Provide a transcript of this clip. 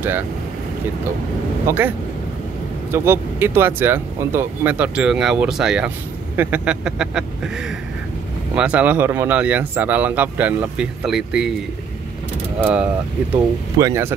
Gitu. Oke, cukup itu aja untuk metode ngawur saya. Masalah hormonal yang secara lengkap dan lebih teliti itu banyak.